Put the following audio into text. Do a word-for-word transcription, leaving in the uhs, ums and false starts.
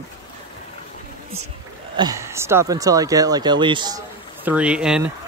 Stop until I get like at least three in.